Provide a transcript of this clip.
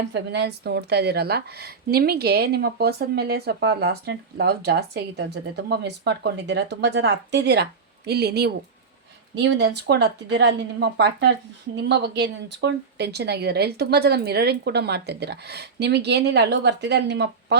ಫೆಮಿನೈನ್ಸ್ ನೋಡ್ತಾ ಇದ್ದೀರಲ್ಲ, ನಿಮಗೆ ನಿಮ್ಮ ಪರ್ಸನ್ ಮೇಲೆ ಸ್ವಲ್ಪ last night love ಜಾಸ್ತಿ ಆಗಿತ್ತು ಅನ್ಸುತ್ತೆ. ತುಂಬ ಮಿಸ್ ಮಾಡ್ಕೊಂಡಿದ್ದೀರಾ, ತುಂಬ ಜನ ಅತ್ತಿದ್ದೀರಾ. ಇಲ್ಲಿ ನೀವು ನೆನ್ಸ್ಕೊಂಡು ಅತ್ತಿದ್ದೀರಾ, ಅಲ್ಲಿ ನಿಮ್ಮ ಪಾರ್ಟ್ನರ್ ನಿಮ್ಮ ಬಗ್ಗೆ ನೆನ್ಸ್ಕೊಂಡು ಟೆನ್ಷನ್ ಆಗಿದ್ದಾರೆ. ಇಲ್ಲಿ ತುಂಬ ಜನ ಮಿರರಿಂಗ್ ಕೂಡ ಮಾಡ್ತಾಯಿದ್ದೀರಾ. ನಿಮಗೇನಿಲ್ಲ ಅಳು ಬರ್ತಿದೆ, ಅಲ್ಲಿ ನಿಮ್ಮ.